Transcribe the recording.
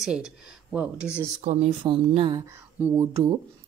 Well, this is coming from Na Nwodo.